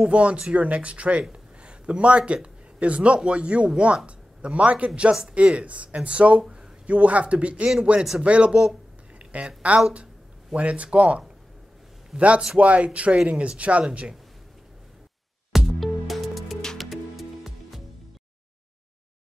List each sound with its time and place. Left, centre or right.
0.0 s speech: right
1.6 s a sound: right
3.3 s a man's voice: right
9.3 s speech: right
10.5 s speech: right
15.5 s music: centre